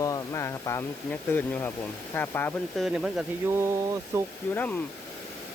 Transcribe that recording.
มาครับปลามันยังตื่นอยู่ครับผม ถ้าปลาเพิ่นตื่นเนี่ยเพิ่นก็สิอยู่สุกอยู่น้ำ